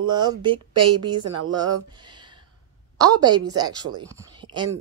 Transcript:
Love big babies, and I love all babies actually. And